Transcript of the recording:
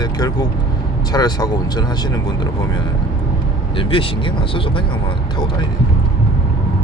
결국 차를 사고 운전하시는 분들을 보면 연비에 신경 안 써서 그냥 막 타고 다니네.